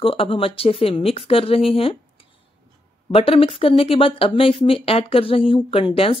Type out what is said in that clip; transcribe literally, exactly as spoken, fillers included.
को अब हम अच्छे से मिक्स कर रहे हैं। बटर मिक्स करने के बाद अब मैं इसमें ऐड कर रही हूँ कंडेंस्ड।